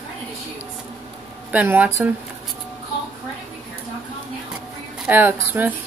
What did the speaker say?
Ben Watson. Alex Smith.